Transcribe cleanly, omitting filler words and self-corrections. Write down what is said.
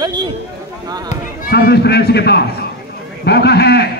Service friends के पास मौका है।